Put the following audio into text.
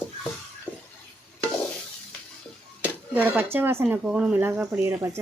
இதோட பச்சை வாசனை போகணும், மிளகாய் பொடியோட பச்சை.